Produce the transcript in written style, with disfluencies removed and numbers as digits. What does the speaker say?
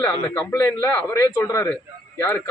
அந்த கம்ப்ளைண்ட்ல அவரே சொல்றாரு, யாரு?